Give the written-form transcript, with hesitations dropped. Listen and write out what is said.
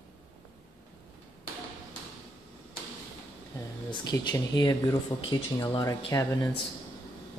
And this kitchen here, beautiful kitchen, a lot of cabinets.